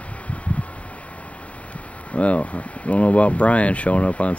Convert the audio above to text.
Well, I don't know about Brian showing up on